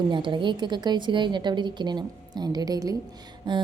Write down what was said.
കുഞ്ഞാറ്റയുടെ കേക്കൊക്കെ കഴിച്ച് കഴിഞ്ഞിട്ട് അവിടെ ഇരിക്കണേണ്. അതിന്റെ ഇടയിൽ.